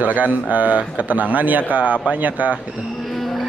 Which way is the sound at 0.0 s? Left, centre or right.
Right.